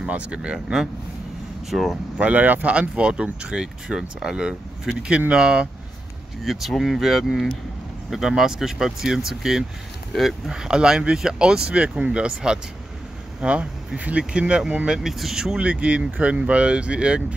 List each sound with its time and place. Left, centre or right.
0.1 s speech: right
1.7 s speech: centre
2.1 s speech: right
6.4 s speech: centre; by 14.8 s right
15.0 s speech: centre; by 17.4 s right